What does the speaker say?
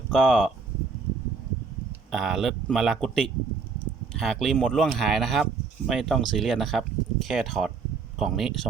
ก็ เลิศมาลากุติ หากรีโมทร่วงหายนะครับ ไม่ต้องซีเรียสนะครับ แค่ถอดกล่องนี้